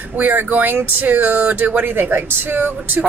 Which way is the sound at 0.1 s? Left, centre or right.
Right.